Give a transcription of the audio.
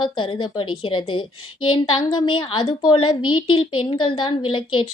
கருதப்படுகிறது. என் தங்கமே, அதுபோல வீட்டில் பெண்கள் தான் விளக்கேற்ற.